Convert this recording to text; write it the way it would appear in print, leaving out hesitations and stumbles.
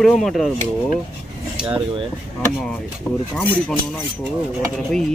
விடவே மாட்டுறாரு ப்ரோ. யாருக்குமே. ஆமாம், ஒரு காமெடி பண்ணோன்னா இப்போது ஒருத்தரை போய்.